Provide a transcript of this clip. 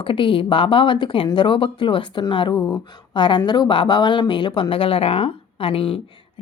1. బాబా వద్దకు ఎందరో భక్తులు వస్తున్నారు, వారందరూ బాబా వలన మేలు పొందగలరా అని.